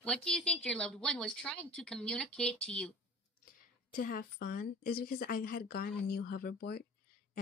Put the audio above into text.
What do you think your loved one was trying to communicate to you? To have fun is because I had gotten a new hoverboard.